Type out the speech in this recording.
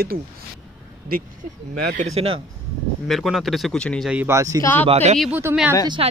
तू देख, मैं तेरे से ना, मेरे को ना तेरे से कुछ नहीं चाहिए, बात सीधी सी बात है। करीब हूँ तो मैं आपसे शादी।